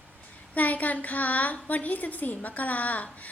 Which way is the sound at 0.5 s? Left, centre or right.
Left.